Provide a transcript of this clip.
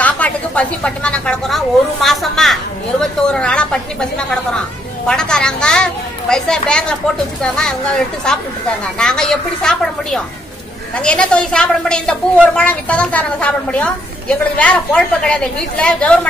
சாப்பாட்டுக்கு பசி பட்டுமா நான் கிடக்குறோம். ஒரு மாசமா 21 நாளா பட்டினி பசிமா கிடக்குறோம். பணக்காரங்க பைசா பேங்க்ல போட்டு வச்சுருக்காங்க, அவங்க எடுத்து சாப்பிட்டுட்டு இருக்காங்க. நாங்க எப்படி சாப்பிட முடியும்? நாங்க என்ன தொகை சாப்பிட முடியும்? இந்த பூ ஒரு மழை வித்தாதான் சார் நாங்க சாப்பிட முடியும். எங்களுக்கு வேற பொழப்பு கிடையாது. வீட்டுல கவர்மெண்ட்.